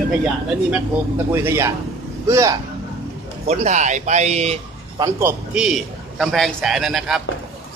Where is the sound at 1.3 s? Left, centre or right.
Centre.